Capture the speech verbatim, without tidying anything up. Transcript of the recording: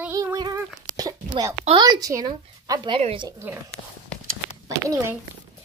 Well, our channel, our brother isn't here. But anyway.